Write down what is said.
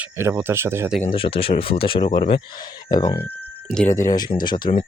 এটা পোতার সাথে সাথে কিন্তু শত্রুর শরীর ফুলতে শুরু করবে এবং ধীরে ধীরে কিন্তু শত্রু।